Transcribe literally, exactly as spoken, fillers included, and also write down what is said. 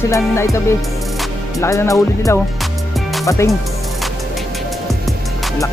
Sila na itabi. Laki na nahuli nila oh. Pating. Laki.